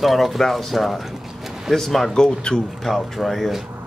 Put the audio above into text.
Start off with the outside. This is my go-to pouch right here.